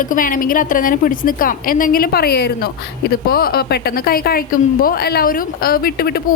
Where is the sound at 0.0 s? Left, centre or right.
Left.